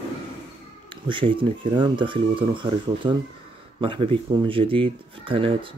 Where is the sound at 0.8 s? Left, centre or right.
Right.